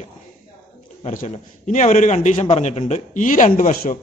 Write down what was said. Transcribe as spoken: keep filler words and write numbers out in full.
വരച്ചല്ലോ. ഇനി അവരൊരു കണ്ടീഷൻ പറഞ്ഞിട്ടുണ്ട്, ഈ രണ്ട് വശവും.